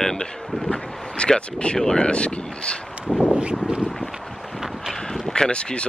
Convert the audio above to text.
And he's got some killer ass skis. What kind of skis are